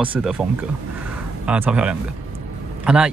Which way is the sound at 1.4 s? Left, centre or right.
Centre.